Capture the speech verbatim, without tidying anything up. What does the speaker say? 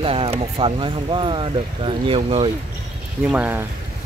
Là một phần thôi, không có được nhiều người, nhưng mà.